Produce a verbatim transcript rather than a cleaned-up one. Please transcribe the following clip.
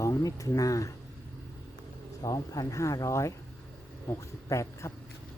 องมิถุนา สองพันห้าร้อย หกสิบแปด ครับ